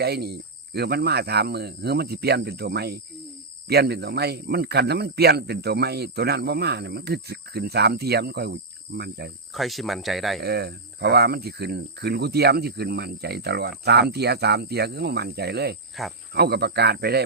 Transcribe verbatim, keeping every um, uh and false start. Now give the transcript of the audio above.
ใจนี่เออมันมาสามมือเออมันสิเปลี่ยนเป็นตัวใหม่เปลี่ยนเป็นตัวใหม่มันคันถ้ามันเปลี่ยนเป็นตัวใหม่ตัวนั้นบ่มาเนี่ยมันคือขึ้นสามเทียมมันค่อยมั่นใจ ค่อยสิมั่นใจได้ เออเพราะว่ามันสิขึ้นขึ้นกูเทียมมันสิขึ้นมั่นใจตลอดสามเทียสามเทียคือมันมั่นใจเลย ครับ เอากับประกาศไปได้